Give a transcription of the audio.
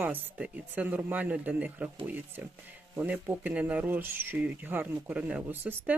Пасти, і це нормально для них рахується. Вони поки не нарощують гарну кореневу систему.